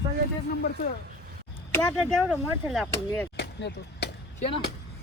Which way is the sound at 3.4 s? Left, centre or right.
Left.